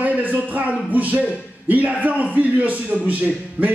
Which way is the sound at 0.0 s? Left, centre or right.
Right.